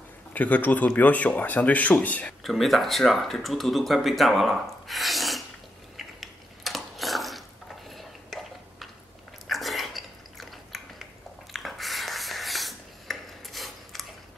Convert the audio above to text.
这颗猪头比较小啊，相对瘦一些。这没咋吃啊，这猪头都快被干完了。